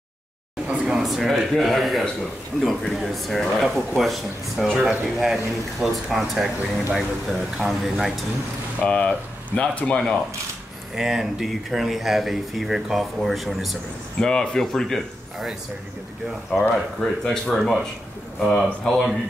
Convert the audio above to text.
How's it going, sir? Hey, good. How are you guys doing? I'm doing pretty good, sir. All right. A couple questions. So, Sure. Have you had any close contact with anybody with the COVID-19? Not to my knowledge. And do you currently have a fever, cough, or shortness of breath? No, I feel pretty good. All right, sir, you're good to go. All right, great. Thanks very much. How long have you